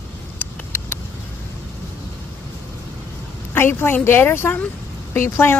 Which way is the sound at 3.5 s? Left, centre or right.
Left.